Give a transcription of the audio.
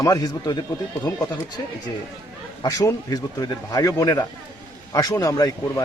আমার হিজবুত তৌহিদের প্রতি প্রথম কথা হচ্ছে যে আসুন হিজবুত তৌহিদের ভাই ও বোনেরা, আসুন আমরা এই কোরবানি।